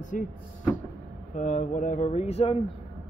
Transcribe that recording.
Seats for whatever reason.